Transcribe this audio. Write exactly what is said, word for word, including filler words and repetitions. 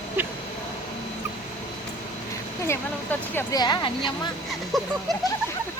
Ya, malam to thiap dia, ani yama.